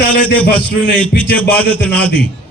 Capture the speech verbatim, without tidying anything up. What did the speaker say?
అయితే ఫస్ట్ నేను ఇప్పించే బాధ్యత నాది.